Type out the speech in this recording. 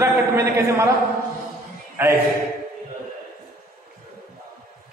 Cut मैंने कैसे मारा, ऐसे।